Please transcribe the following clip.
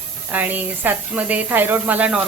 आणि 7मध्ये थायरॉइड मला नॉर्मल.